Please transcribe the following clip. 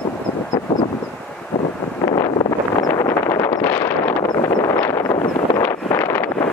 (no speech)